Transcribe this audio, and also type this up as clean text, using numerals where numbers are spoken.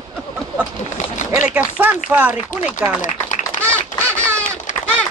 Elikkä fanfaari kuninkaalle.